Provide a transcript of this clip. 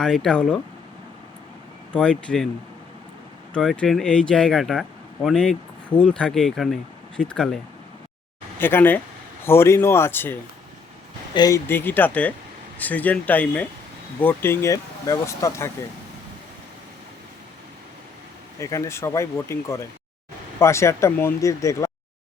আর এটা হলো toy train. Toy train এই জায়গাটা অনেক ফুল থাকে এখানে শীতকালে। এখানে হরিণও আছে। এই দিঘিটাতে সিজন টাইমে বোটিংয়ের ব্যবস্থা থাকে। এখানে সবাই বোটিং করে। পাশে একটা মন্দির দেখলাম।